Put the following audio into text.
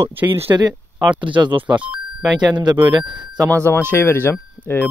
Çekilişleri arttıracağız dostlar. Ben kendim de böyle zaman zaman şey vereceğim.